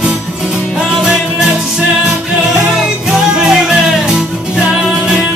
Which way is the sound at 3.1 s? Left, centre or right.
Centre.